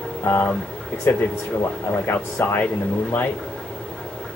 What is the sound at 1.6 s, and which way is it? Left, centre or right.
Speech, left.